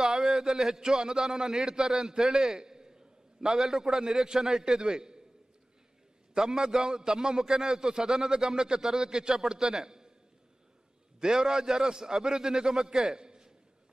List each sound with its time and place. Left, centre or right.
0.0 s a man's voice: centre
6.3 s a man's voice: centre
11.1 s a man's voice: centre